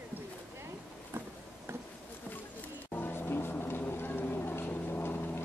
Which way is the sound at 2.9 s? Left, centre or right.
Left.